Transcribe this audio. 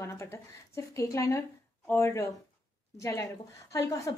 लगाना पड़ता है। सिर्फ केक लाइनर और जेल लाइनर को हल्का सा।